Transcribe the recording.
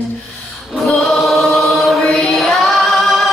Gloria.